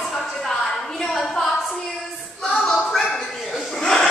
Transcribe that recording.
Talk to God. And you know, on Fox News. Mom, I'm pregnant again.